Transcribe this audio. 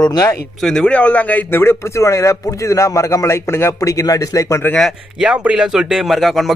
விடுங்க. ஸோ இந்த வீடியோ அவ்வளோதாங்க. இந்த வீடியோ பிடிச்சிருவாங்க, பிடிச்சதுன்னா மறக்காம லைக் பண்ணுங்க, பிடிக்கலாம் டிஸ்லைக் பண்ணுறேங்க. ஏன் பிடிக்கலன்னு சொல்லிட்டு மறக்காம.